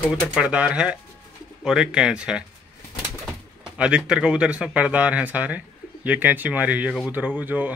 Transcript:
कबूतर परदार है और एक कैंच है। अधिकतर कबूतर इसमें परदार हैं सारे। ये कैंची मारी हुई है कबूतरों को, जो।